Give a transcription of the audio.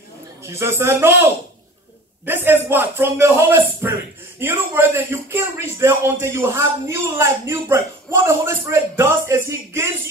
Jesus said, no. This is what? From the Holy Spirit. In other words, that you can't reach there until you have new life, new breath. What the Holy Spirit does is He gives